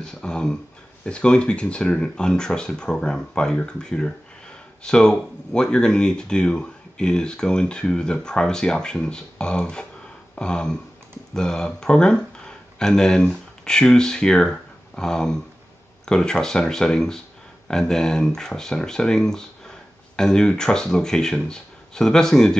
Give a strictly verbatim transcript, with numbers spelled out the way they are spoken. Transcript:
Um, it's going to be considered an untrusted program by your computer. So what you're gonna need to do is go into the privacy options of um, the program and then choose here, um, go to Trust Center settings, and then Trust Center settings, and do trusted locations. So the best thing to do